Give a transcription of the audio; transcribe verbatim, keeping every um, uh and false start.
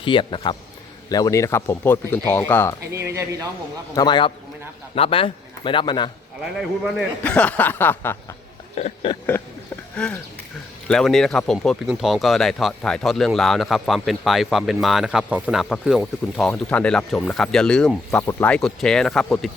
เครียดนะครับ แล้ววันนี้นะครับผมโพดพิกุลทองก็ ไอ้นี่ไม่ใช่พี่น้องผมครับผม ทำไมครับ ผมไม่นับครับ นับไหมไม่นับมันนะ อะไรไรคุณมาเนี่ย แล้ววันนี้นะครับผมโพดพิกุลทองก็ได้ทอดถ่ายทอดเรื่องราวนะครับความเป็นไปความเป็นมานะครับของสนามพระเครื่องวัดพิกุลทองให้ทุกท่านได้รับชมนะครับอย่าลืมฝากกดไลค์กดแชร์นะครับกดติด